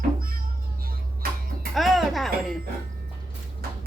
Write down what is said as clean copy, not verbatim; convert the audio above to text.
เออ ถ้าวันนี้